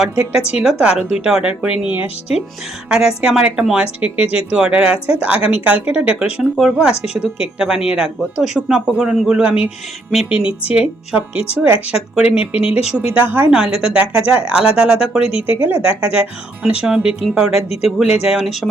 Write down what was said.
অর্ধেকটা ছিল, তো আরও দুইটা অর্ডার করে নিয়ে আসছি। আর আজকে আমার একটা ময়েস্ট কেকের যেহেতু অর্ডার আছে, তো আগামীকালকে এটা ডেকোরেশন করব, আজকে শুধু কেকটা বানিয়ে রাখবো। তো শুকনো উপকরণগুলো আমি মেপে নিচ্ছি, সব কিছু একসাথ করে মেপে নিলে সুবিধা হয়, নাহলে তো দেখা যায় আলাদা আলাদা করে দিতে গেলে দেখা যায় অনেক সময় বেকিং পাউডার দিতে ভুলে যায়, অনেক সময়।